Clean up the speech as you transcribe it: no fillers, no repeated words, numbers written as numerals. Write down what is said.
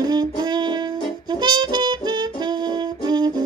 (no speech)